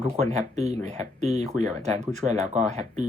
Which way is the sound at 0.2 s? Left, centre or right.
Right.